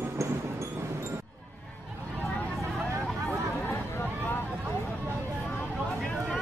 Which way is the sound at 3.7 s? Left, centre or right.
Left.